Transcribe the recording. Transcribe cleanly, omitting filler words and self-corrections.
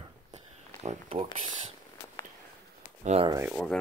My books. Alright, we're going